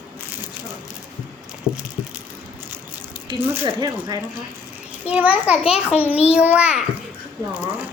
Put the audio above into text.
กินมะเขือเทศของใครนะคะ กินมะเขือเทศของนิวอ่ะ หรอ